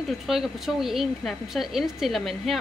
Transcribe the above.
Du trykker på 2 i 1 knappen, så indstiller man her.